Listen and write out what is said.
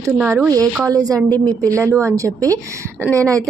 ఏ college అండి మీ పిల్లలు అని చెప్పి. నేనైతే.